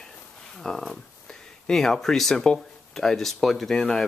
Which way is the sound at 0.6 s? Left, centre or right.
Centre.